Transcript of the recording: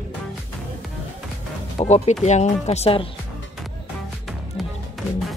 Cocopeat yang kasar. Nah, ini.